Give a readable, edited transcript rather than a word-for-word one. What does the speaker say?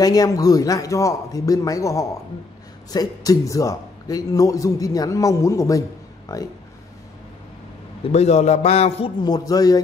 Anh em gửi lại cho họ thì bên máy của họ sẽ chỉnh sửa cái nội dung tin nhắn mong muốn của mình. Đấy. Thì bây giờ là 3 phút 1 giây.